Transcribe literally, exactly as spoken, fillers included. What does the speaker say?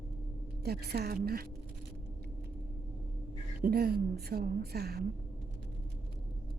จับสามนะ หนึ่งสองสาม